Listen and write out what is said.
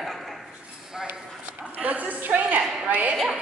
Okay. All right. Let's just train it, right? Yeah.